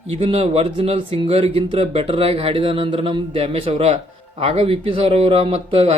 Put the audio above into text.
ಇದನ್ನ original ಸಿಂಗರ್ಗಿಂತ better ಆಗಿ ಹಾಡಿದಾನಂದ್ರ ನಮ್ಮ ದ್ಯಾಮೇಶ್ ಅವರ. ಆಗ VP sir ಅವರ ಮತ್ತು.